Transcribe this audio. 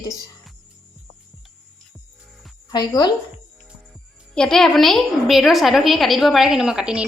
দিছোঁ, হৈ গ'ল। ইয়াতে আপুনি ব্ৰেডৰ ছাইডৰখিনি কাটি দিব পাৰে, কিন্তু মই কাটি নিদিওঁ।